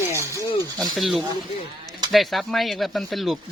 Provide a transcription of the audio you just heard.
มันเป็นหลุม ได้ศัพท์ใหม่อีกแล้ว มันเป็นหลุม